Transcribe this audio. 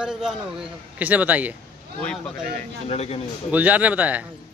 बयान हो गए सब। किसने बताई है? वही पकड़े गए। लड़के ने। गुलजार ने बताया है।